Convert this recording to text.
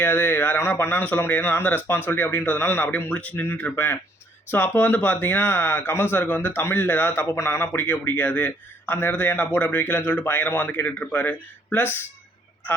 வேறு எவனா பண்ணான்னு சொல்ல முடியாது, நான் தான் ரெஸ்பான்சிபிலிட்டி அப்படின்றதுனால நான் அப்படியே முழிச்சு நின்றுட்டு இருப்பேன். ஸோ அப்போ வந்து பார்த்தீங்கன்னா கமல் சாருக்கு வந்து தமிழில் ஏதாவது தப்பு பண்ணாங்கன்னா பிடிக்கவே பிடிக்காது. அந்த இடத்துல ஏன்டா போர்டு அப்படி வைக்கலன்னு சொல்லிட்டு பயங்கரமாக வந்து கேட்டுட்டு இருப்பாரு. ப்ளஸ்.